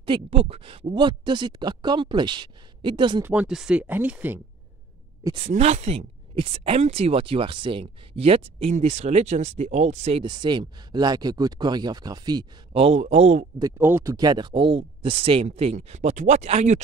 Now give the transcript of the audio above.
Thick book. What does it accomplish? It doesn't want to say anything. It's nothing. It's empty what you are saying. Yet in these religions, they all say the same, like a good choreography, all together, all the same thing. But what are you